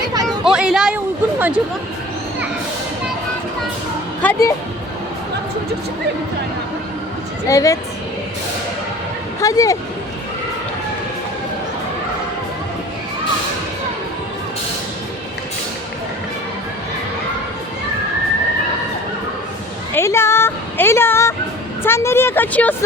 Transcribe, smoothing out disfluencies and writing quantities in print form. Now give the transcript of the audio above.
O Ela'ya uygun mu acaba? Hadi. Bak çocuk çıkıyor bir tane. Evet. Hadi. Ela, Ela. Sen nereye kaçıyorsun?